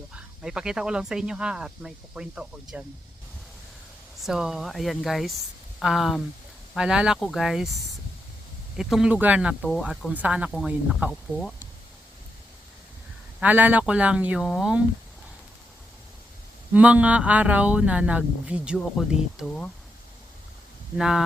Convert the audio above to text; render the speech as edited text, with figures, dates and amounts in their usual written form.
May pakita ko lang sa inyo ha at may kukwento ko dyan. So, ayan guys. Maalala ko guys, itong lugar na to at kung saan ako ngayon nakaupo. Naalala ko lang yung mga araw na nag-video ako dito na.